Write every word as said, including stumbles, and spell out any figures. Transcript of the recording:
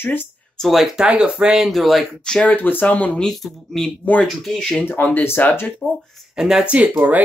So like tag a friend or like share it with someone who needs to be more education on this subject, bro. And that's it, bro, right?